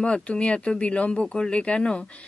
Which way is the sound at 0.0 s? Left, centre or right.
Left.